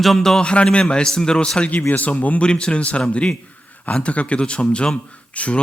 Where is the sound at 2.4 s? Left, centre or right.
Centre.